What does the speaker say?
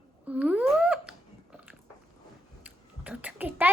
저 특히.